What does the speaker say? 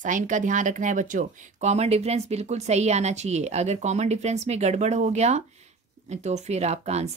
Sign का ध्यान रखना है बच्चों, कॉमन डिफरेंस बिल्कुल सही आना चाहिए। अगर कॉमन डिफरेंस में गड़बड़ हो गया तो फिर आपका आंसर।